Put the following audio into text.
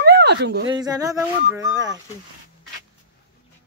There is another wardrobe there, I think.